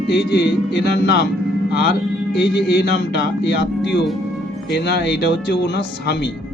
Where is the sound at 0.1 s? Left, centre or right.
Left.